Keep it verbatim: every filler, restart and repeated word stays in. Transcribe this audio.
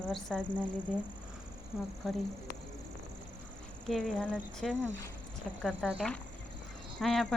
વરસાદના લીધે મગફળી કેવી હાલત છે ચેક કરતા હતા. અહીંયા પણ.